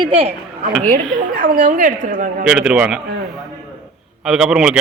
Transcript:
இதே அவங்க எடுக்கிறவங்க அவங்க அவங்க எடுத்துருவாங்க. எடுத்துருவாங்க. அதுக்கப்புறம் உங்களுக்கு.